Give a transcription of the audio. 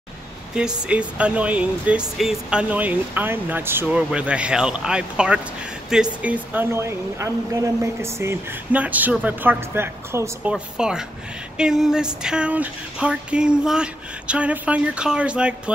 This is annoying, this is annoying. I'm not sure where the hell I parked. This is annoying. I'm gonna make a scene. Not sure if I parked that close or far. In this town parking lot, trying to find your cars like.